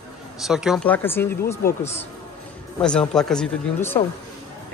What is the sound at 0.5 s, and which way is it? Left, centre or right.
Speech, centre.